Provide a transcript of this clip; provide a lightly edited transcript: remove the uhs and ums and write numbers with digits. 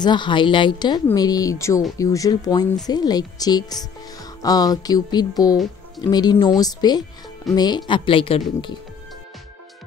Highlighter मेरी जो usual points है लाइक चीक्स, क्यूपिड बो, मेरी नोज़ पे मैं अप्लाई कर लूँगी।